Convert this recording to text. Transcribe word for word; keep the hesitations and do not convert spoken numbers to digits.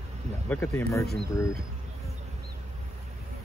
Yeah, look at the emerging brood.